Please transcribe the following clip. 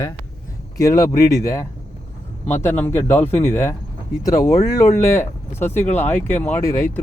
Kerala bread ಇದೆ, ಮತ್ತು ನಮಗೆ ಡಾಲ್ಫಿನ್ ಇದೆ. ಈ ಥರ ಒಳ್ಳೊಳ್ಳೆ ಸಸಿಗಳ ಆಯ್ಕೆ ಮಾಡಿ ರೈತರು.